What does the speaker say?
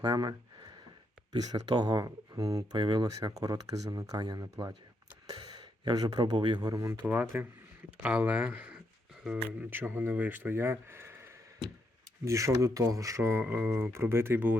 Клеми. Після того появилося коротке замикання на платі. Я вже пробував його ремонтувати, але нічого не вийшло. Я дійшов до того, що пробитий був.